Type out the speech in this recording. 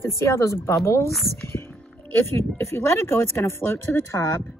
You can see all those bubbles. If you let it go, it's going to float to the top.